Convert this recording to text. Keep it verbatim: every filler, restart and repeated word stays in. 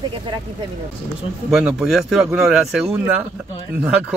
Hay que esperar quince minutos. Bueno, pues ya estoy vacunado de la segunda. No.